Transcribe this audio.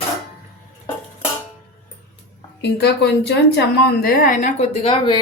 ఇంకా కొంచెం చెమ్మ ఉంది, అయినా కొద్దిగా.